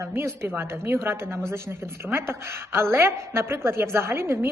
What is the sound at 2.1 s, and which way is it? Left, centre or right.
A woman's voice, right.